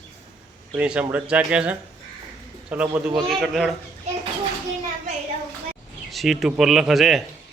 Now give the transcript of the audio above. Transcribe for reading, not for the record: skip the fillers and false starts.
Prince હમણાં જ જાગ્યા છે. ચલો, બધું બાકી કરી દે. સીટ ઉપર લખે છે.